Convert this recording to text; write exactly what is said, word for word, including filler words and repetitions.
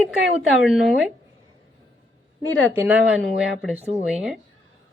કાંઈ ઉતાવળ ન હોય, નિરાતે નાવાનું હોય, આપણે શું હોય હે.